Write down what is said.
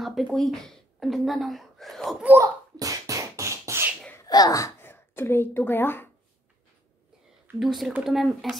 पे कोई अंदर ना हो। वो चलो एक तो गया, दूसरे को तो मैं ऐसे।